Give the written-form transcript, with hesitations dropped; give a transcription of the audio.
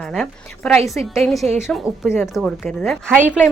അപ്പോൾ റൈസ് ഇട്ടതിന് ശേഷം ഉപ്പ് ചേർത്ത് കൊടുക്കരുത്. High flame.